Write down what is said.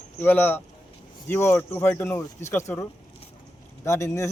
ఇవాళ జీవో 252ను తీసుకొస్తారు. దాన్ని.